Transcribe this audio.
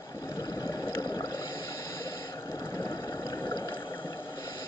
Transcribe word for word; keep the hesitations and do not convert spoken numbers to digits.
(no speech)